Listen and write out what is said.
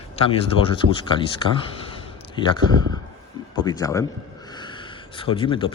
Tam jest dworzec Łódź Kaliska, jak powiedziałem. Schodzimy do